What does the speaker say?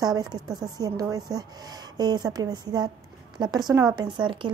Sabes que estás haciendo esa privacidad. La persona va a pensar que